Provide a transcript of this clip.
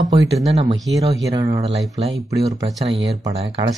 போயிட்டு இருந்த நம்ம ஹீரோ ஹீரோயினோட லைஃப்ல இப்படி ஒரு பிரச்சனை ஏற்பட கடைசி.